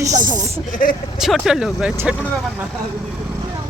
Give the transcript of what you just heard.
ছোট লোক ভাই, ছোট।